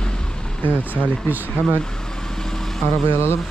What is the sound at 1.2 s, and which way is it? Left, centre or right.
Speech, right.